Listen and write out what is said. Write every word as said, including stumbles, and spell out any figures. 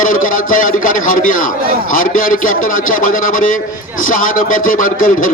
करोडकरांचा या ठिकाणी हरण्या हरण्या आणि कॅप्टनाच्या मैदानामध्ये सहा नंबरचे मानकरी ठरले.